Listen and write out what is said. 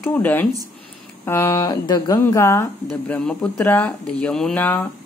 Students, the Ganga, the Brahmaputra, the Yamuna,